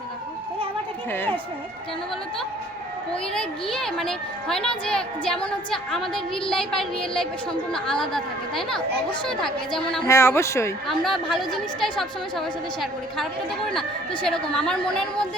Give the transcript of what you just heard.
হ্যাঁ। কেন বলো তো, পইরে গিয়ে মানে হয় না যে, যেমন হচ্ছে আমাদের রিল লাইফ আর রিয়েল লাইফ সম্পূর্ণ আলাদা থাকে, তাই না? অবশ্যই থাকে। যেমন আমরা হ্যাঁ, অবশ্যই। আমরা ভালো জিনিসটাই সবসময় সবার সাথে শেয়ার করি, খারাপটা তো করি না। তো সেরকম আমার মনের মধ্যে।